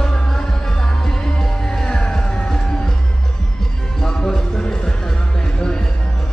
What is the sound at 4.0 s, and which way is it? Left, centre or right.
Music, centre.